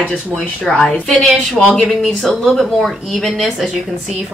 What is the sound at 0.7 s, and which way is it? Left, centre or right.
Speech, left.